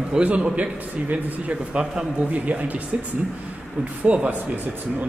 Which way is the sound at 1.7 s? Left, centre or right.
Centre.